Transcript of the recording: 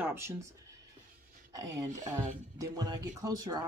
Options. And then when I get closer,